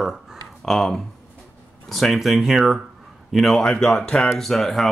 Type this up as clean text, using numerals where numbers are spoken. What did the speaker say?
Same thing here. You know, I've got tags that have